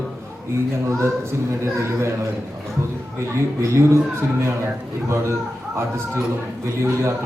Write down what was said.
ഈ ഞങ്ങളുടെ സിനിമയുടെ ഇടയിൽ വേണമായിരുന്നു. അപ്പോൾ വലിയൊരു സിനിമയാണ്. ഒരുപാട് ആർട്ടിസ്റ്റുകളും വലിയ വലിയ.